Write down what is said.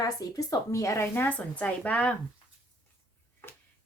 ราศีพฤษภมีอะไรน่าสนใจบ้าง